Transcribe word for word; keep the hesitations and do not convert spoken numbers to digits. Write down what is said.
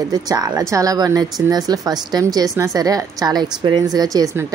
అయితే చాలా చాలా బాగా నచ్చింది. అసలు ఫస్ట్ టైం చేసినా సరే చాలా ఎక్స్పీరియన్స్గా చేసినట్టు.